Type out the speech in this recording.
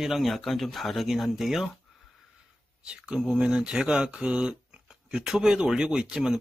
이랑 약간 좀 다르긴 한데요. 지금 보면은 제가 그 유튜브에도 올리고 있지만.